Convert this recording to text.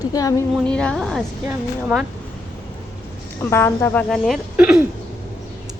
থেকে আমি মনিরা। আজকে আমি আমার বারান্দা বাগানের।